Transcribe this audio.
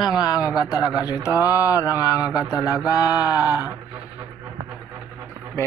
Nangangagat talaga si Thor. Nangangagat talaga.